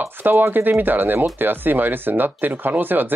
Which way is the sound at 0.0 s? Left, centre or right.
Right.